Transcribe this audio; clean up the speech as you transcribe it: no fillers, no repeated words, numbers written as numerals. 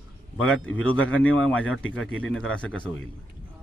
बघा, विरोधकांनी माझ्यावर टीका केली नाही तर असं कसं होईल?